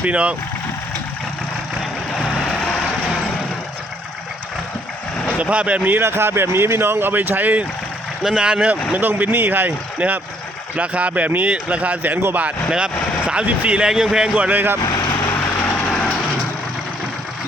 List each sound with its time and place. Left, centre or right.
0.0 s speech: right
5.4 s speech: right
6.0 s speech: right
8.2 s speech: centre
9.0 s speech: right
10.8 s speech: right
12.7 s speech: centre
13.8 s speech: centre
14.3 s speech: right
15.9 s vehicle: centre